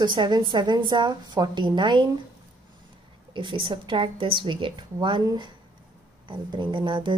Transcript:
So 7 sevens are 49. If we subtract this, we get 1. I'll bring another